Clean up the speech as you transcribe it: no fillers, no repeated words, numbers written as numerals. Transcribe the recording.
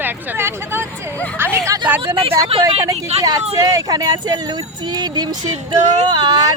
তার জন্য দেখো এখানে কি কি আছে। এখানে আছে লুচি, ডিম সিদ্ধ আর